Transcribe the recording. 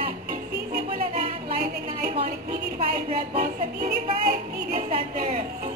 Sisimula na ang lighting ng iconic TV5 Red Ball sa TV5 Media Center.